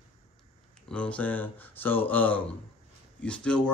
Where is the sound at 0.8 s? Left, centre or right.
Centre.